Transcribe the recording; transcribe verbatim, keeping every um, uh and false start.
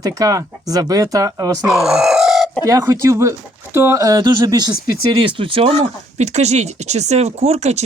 Така забита основа. Я хотів би, хто е, дуже більше спеціаліст у цьому, підкажіть, чи це курка, чи